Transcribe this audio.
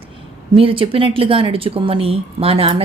మీరు చెప్పినట్లుగా నడుచుకోమని మా నాన్న.